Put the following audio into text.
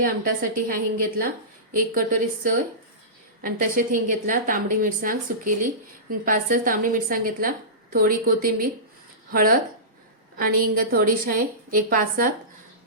आमटासाठी ह्या हिंग घेतला एक कटोरी सोय आणि तसेच हिंग घेतला तांबडी मिरसांग सुकेली, हिंग 5-6 तांबडी मिरसांग घेतला, थोडी कोथिंबीर, हळद आणि हिंग थोडीशी आहे एक 5-7.